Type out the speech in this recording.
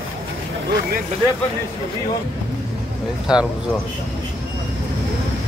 Men bilyapman. Tarvuzor.